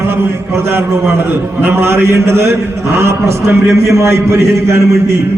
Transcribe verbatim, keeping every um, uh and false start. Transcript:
കളവും പ്രചാരണവുമാണത്. നമ്മൾ അറിയേണ്ടത്, ആ പ്രശ്നം രമ്യമായി പരിഹരിക്കാൻ വേണ്ടി.